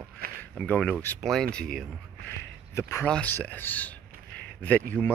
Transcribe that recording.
I'm going to explain to you the process that you